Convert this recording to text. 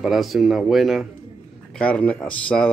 Prepararse una buena carne asada.